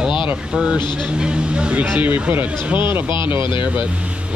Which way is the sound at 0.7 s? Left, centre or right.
Centre.